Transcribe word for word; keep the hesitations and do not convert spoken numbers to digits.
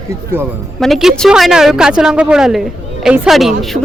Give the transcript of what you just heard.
কিচ্ছু হবে না। মানে কিচ্ছু হয় না ওই কাঁচা লঙ্কা পোড়ালে, এই সরি।